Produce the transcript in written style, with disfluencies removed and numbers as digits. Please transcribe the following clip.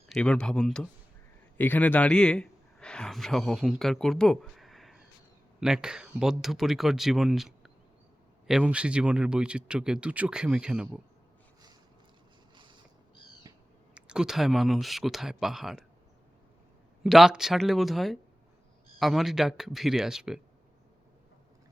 এবার ভাবুন তো, এখানে দাঁড়িয়ে আমরা অহংকার করব না এক বদ্ধপরিকর জীবন এবং সে জীবনের বৈচিত্র্যকে দু চোখে মেখে নেব? কোথায় মানুষ, কোথায় পাহাড়। ডাক ছাড়লে বোধ হয় আমারই ডাক ফিরে আসবে।